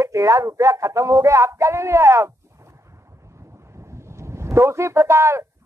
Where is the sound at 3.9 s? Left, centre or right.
Right.